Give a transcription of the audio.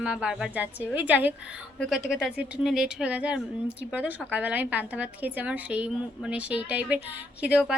মা বারবার যাচ্ছে। ওই যাই হোক, ওই করতে করতে আজকে একটু লেট হয়ে গেছে। আর কী বলতো, সকালবেলা আমি পান্তা ভাত খেয়েছি, আমার সেই মানে সেই টাইপের খিদেও।